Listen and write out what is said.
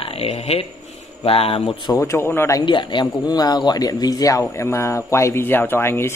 Hết. Và một số chỗ nó đánh điện em cũng gọi điện video, em quay video cho anh ấy.